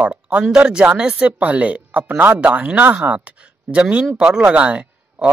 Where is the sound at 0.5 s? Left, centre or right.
Centre.